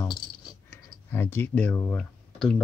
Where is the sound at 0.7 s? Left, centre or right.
Centre.